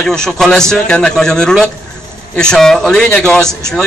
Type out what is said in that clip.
Nagyon sokan leszünk, ennek nagyon örülök. És a lényeg az, és mi